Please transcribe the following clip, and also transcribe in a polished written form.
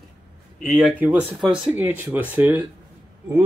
E aqui você faz o seguinte, você